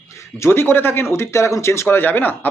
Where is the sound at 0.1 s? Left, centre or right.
Left.